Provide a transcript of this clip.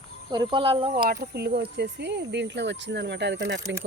వరి పొలాల్లో వాటర్ ఫుల్గా వచ్చేసి దీంట్లో వచ్చిందనమాట. అదికండి అక్కడ ఇంకో.